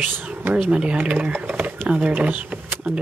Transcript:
Where's my dehydrator? Oh, there it is. Under.